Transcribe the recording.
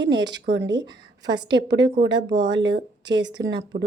నేర్చుకోండి. ఫస్ట్ ఎప్పుడు కూడా బాల్ చేస్తున్నప్పుడు.